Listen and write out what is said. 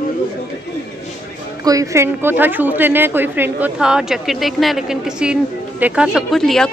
कोई फ्रेंड को था शूज़ लेने हैं, कोई फ्रेंड को था जैकेट देखना है, लेकिन किसी ने देखा सब कुछ लिया।